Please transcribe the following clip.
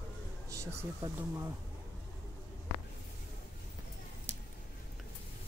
Сейчас я подумаю.